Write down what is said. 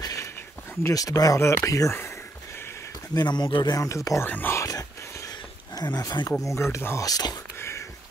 I'm just about up here, and then I'm gonna go down to the parking lot, and I think we're gonna go to the hostel.